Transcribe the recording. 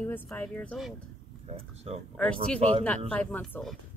He was 5 years old. Okay, so or excuse me, not 5 months old.